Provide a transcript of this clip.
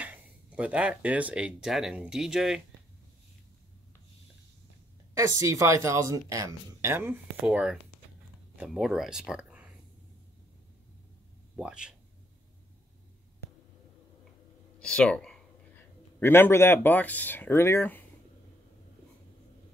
But that is a Denon DJ SC5000M M for the motorized part. Watch. So, remember that box earlier?